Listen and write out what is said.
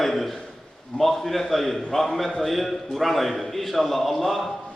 Ayıdır. Mağfiret ayı, rahmet ayı, Kur'an ayıdır. İnşallah Allah.